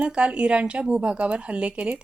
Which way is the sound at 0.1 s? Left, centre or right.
Right.